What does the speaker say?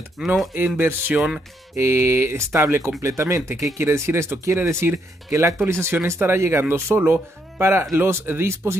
no en versión estable completamente. ¿Qué quiere decir esto? Quiere decir que la actualización estará llegando solo para los dispositivos.